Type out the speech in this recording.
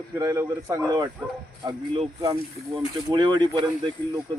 फिरायला वगैरे चांगलं वाटतं. अगदी लोक आमच्या गोळेवाडीपर्यंत देखील लोक.